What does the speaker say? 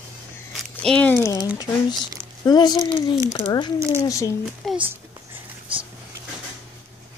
And anchors. Listen and anchor.